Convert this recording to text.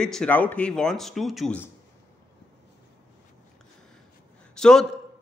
Which route he wants to choose. So